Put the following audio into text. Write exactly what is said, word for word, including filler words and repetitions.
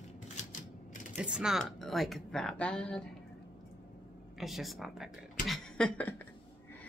It's not like that bad. It's just not that good.